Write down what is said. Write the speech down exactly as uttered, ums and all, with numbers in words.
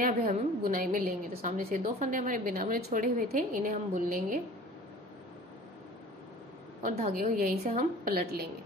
अभी हम बुनाई में लेंगे। तो सामने से दो फंदे हमारे बिना बुने छोड़े हुए थे, इन्हें हम बुन लेंगे और धागे को यहीं से हम पलट लेंगे।